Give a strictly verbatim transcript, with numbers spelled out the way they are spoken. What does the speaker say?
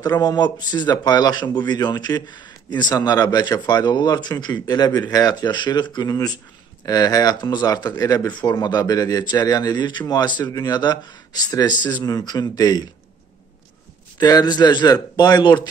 Amma siz də paylaşın bu videonu ki, insanlara bəlkə faydalı olar. Çünki elə bir həyat yaşayırıq, günümüz, e, həyatımız artıq elə bir formada, belə deyək, cəryan eləyir ki, müasir dünyada stressiz mümkün deyil. Dəyərli izləyicilər, Baylor.